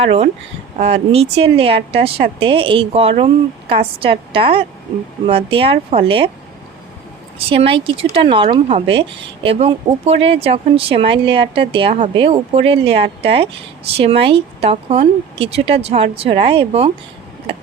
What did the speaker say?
কারণ নিচের লেয়ারটার সাথে এই গরম কাস্টার্ডটা দেওয়ার ফলে সেমাই কিছুটা নরম হবে এবং উপরে যখন সেমাই লেয়ারটা দেওয়া হবে, উপরের লেয়ারটায় সেমাই তখন কিছুটা ঝরঝরা এবং।